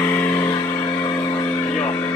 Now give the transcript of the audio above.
Iyo.